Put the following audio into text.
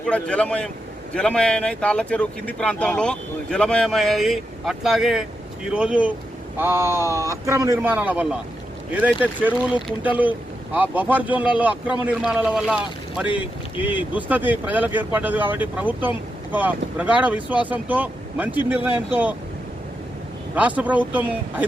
కూడా జలమయమైనాయి. తాళ్ల చెరువు కింది ప్రాంతంలో జలమయమయ్యాయి. అట్లాగే ఈరోజు ఆ అక్రమ నిర్మాణాల వల్ల ఏదైతే చెరువులు, కుంటలు ఆ బఫర్ జోన్లలో అక్రమ నిర్మాణాల వల్ల మరి ఈ దుస్థితి ప్రజలకు ఏర్పడ్డది. కాబట్టి ప్రభుత్వం ఒక ప్రగాఢ విశ్వాసంతో మంచి నిర్ణయంతో రాష్ట్ర ప్రభుత్వము.